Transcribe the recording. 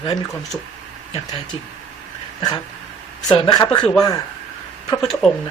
และมีความสุขอย่างแท้จริง นะครับ เสริมนะครับก็คือว่า พระพุทธองค์